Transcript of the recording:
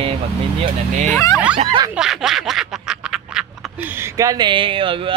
Magminyo na ni. Kani, mag